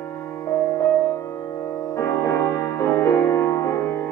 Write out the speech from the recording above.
(no speech)